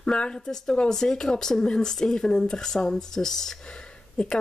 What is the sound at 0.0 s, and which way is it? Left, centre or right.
Speech, centre.